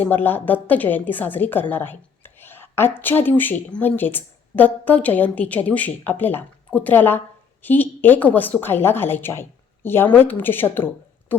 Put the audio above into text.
डिसेंबरला दत्त जयंती साजरी करणार आहे. आजच्या दिवशी म्हणजेच दत्त जयंतीच्या दिवशी आपल्याला कुत्र्याला ही एक वस्तू खायला घालायची आहे. यामुळे तुमचे शत्रू.